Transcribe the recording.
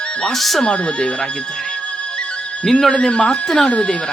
ವಾಸ ಮಾಡುವ ದೇವರಾಗಿದ್ದಾರೆ, ನಿನ್ನೊಡನೆ ಮಾತನಾಡುವ ದೇವರಾಗಿದ್ದಾರೆ.